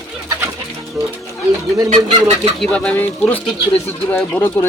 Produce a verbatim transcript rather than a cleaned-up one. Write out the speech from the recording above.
তো এই ডিমের মুরগিগুলোকে কীভাবে আমি প্রস্তুত করেছি, কীভাবে বড় করে।